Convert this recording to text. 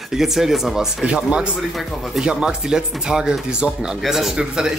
Ich erzähl dir jetzt noch was. Ich hab Max die letzten Tage die Socken angezogen. Ja, das stimmt. Das hat er echt.